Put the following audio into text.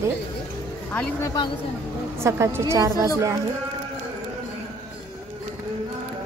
सकाळचे 4 वाजले आहेत.